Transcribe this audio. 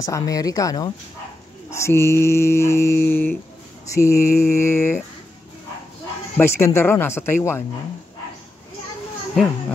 Sa Amerika, no? Si Vice Ganda raw nasa Taiwan, no? Yun.